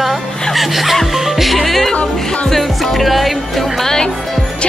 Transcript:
Subscribe to my